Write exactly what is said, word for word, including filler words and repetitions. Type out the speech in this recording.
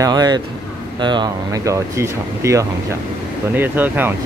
将会开往那个机场第二航厦，本列车开往。